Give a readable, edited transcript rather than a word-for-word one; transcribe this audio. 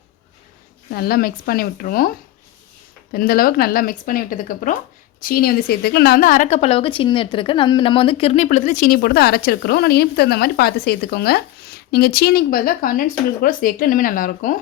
நல்லா மிக்ஸ் பண்ணி விட்டுருவோம். இந்த அளவுக்கு நல்லா மிக்ஸ் பண்ணி விட்டதுக்கப்புறம் சீனி வந்து சேர்த்துக்கலாம். நான் வந்து அரைக்கப் அளவுக்கு சீனி எடுத்துருக்கேன். நம்ம வந்து கிர்னி பழத்தில் சீனி போட்டு அரைச்சிருக்கிறோம். நான் இனிப்பு தகுந்த மாதிரி பார்த்து சேர்த்துக்கோங்க. நீங்கள் சீனிக்கு பதிலாக கண்டென்ஸ் மில்க் கூட சேர்க்கல, இன்னுமே நல்லாயிருக்கும்.